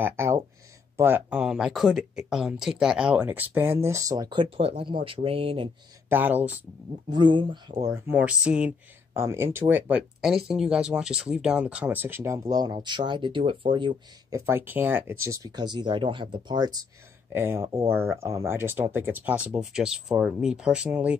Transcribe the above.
Out. But I could take that out and expand this, so I could put like more terrain and battles room or more scene into it. But anything you guys want, just leave down in the comment section down below, and I'll try to do it for you. If I can't, it's just because either I don't have the parts or I just don't think it's possible just for me personally.